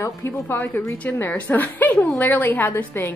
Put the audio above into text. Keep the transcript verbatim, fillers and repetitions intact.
People probably could reach in there. So I literally had this thing.